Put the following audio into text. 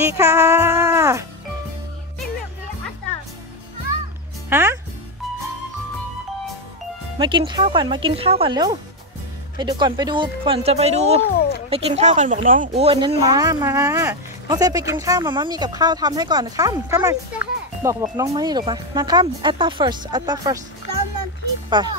ดีค่ะ ฮะ มากินข้าวก่อน มากินข้าวก่อนเร็ว ไปดูก่อนไปดูก่อนจะไปดู ไปกินข้าวก่อนบอกน้องอู้อันนั้นมา น้องเซไปกินข้าวมาม่ามีกับข้าวทำให้ก่อนข้ามเข้ามา บอกน้องมานี่ลูกมา มาข้าม äta first, äta first. ไป.